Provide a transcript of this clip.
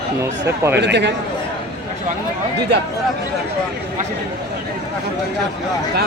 নড়ছে, পরে নাই। দুই দাঁত।